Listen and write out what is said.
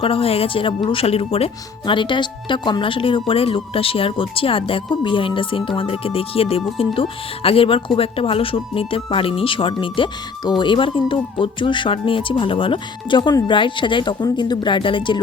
করা হয়ে গেছে, এটা ব্লু শাড়ির উপরে, আর এটা একটা কমলা শাড়ির উপরে লুকটা শেয়ার করছি। আর দেখো behind the scene তোমাদেরকে দেখিয়ে দেবো, কিন্তু আগেরবার খুব একটা ভালো শ্যুট নিতে পারিনি, শর্ট নিতে, তো এবার কিন্তু প্রচুর শর্ট নিয়েছি ভালো ভালো। যখন ব্রাইড সাজাই তখন কিন্তু ব্রাইডালের যে